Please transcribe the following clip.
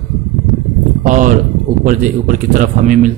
और ऊपर की तरफ हमें मिल।